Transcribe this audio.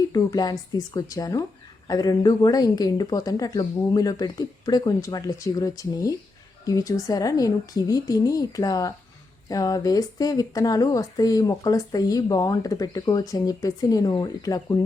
2 plants తీసుకొచ్చాను. అవి రెండు కూడా ఇంకా ఎండిపోతుంటే అట్లా భూమిలో పెడితే ఇప్పుడే కొంచెం అట్లా చిగురు వచ్చినాయి. ఇవి చూసారా, నేను కివి తిని ఇట్లా వేస్తే విత్తనాలు వస్తాయి, మొక్కలు వస్తాయి, బాగుంటుంది పెట్టుకోవచ్చు అని చెప్పేసి నేను ఇట్లా కుండీ.